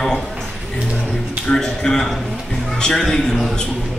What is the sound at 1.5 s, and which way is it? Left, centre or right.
A man's voice, centre.